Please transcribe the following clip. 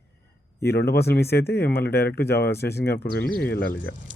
ఈ రెండు బస్సులు మిస్ అయితే మళ్ళీ డైరెక్ట్ స్టేషన్ ఘన్పూర్ వెళ్ళాలి ఇక.